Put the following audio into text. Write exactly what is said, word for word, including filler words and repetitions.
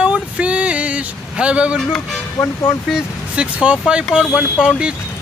Pound fish. Have a look. One pound fish, six for five pound, one pound each.